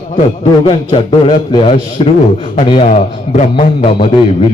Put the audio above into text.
तर दोघांच्या डोळ्यातले अश्रू आणि या ब्रह्मांडामध्ये.